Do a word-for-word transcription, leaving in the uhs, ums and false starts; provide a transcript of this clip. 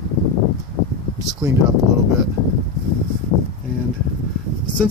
Just cleaned it up a little bit. And since